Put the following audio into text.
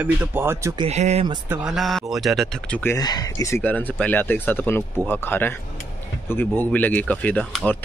अभी तो पहुंच चुके हैं मस्त वाला, बहुत ज़्यादा थक चुके हैं, इसी कारण से पहले आते के साथ अपन लोग पोहा खा रहे हैं क्योंकि भूख भी लगी काफ़ी ज़्यादा और।